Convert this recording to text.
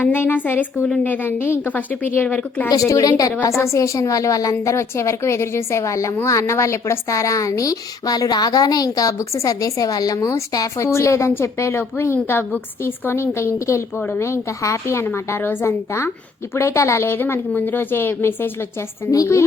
అయినా సరే స్కూల్ ఉండేదండి. ఇంకా ఫస్ట్ పీరియడ్ వరకు class. Student association వాళ్ళందరూ వచ్చే వరకు ఎదురు చూసే వాళ్ళము, అన్న వాళ్ళు ఎప్పుడు వస్తారా అని. వాళ్ళు రాగానే ఇంకా బుక్స్ సర్దేసే వాళ్ళము. స్టాఫ్ స్కూల్ లేదని చెప్పేలోపు ఇంకా బుక్స్ తీసుకొని ఇంకా ఇంటికి వెళ్ళిపోవడమే. ఇంకా హ్యాపీ అనమాట ఆ రోజంతా. ఇప్పుడైతే అలా లేదు, మనకి ముందు రోజే మెసేజ్లు వచ్చేస్తున్నాయి. మీకు.